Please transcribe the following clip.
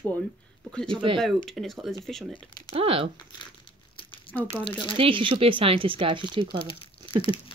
One, because it's on a boat and it's got loads of fish on it. Oh. Oh God, I don't like See, she should be a scientist, guys. She's too clever.